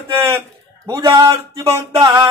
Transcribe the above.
பூஜார்த்தி பந்தா.